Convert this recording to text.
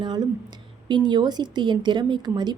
பின் யோசித்து என் திறமைக்கு மதிப்பு.